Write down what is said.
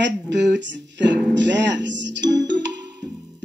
Red Boots the best.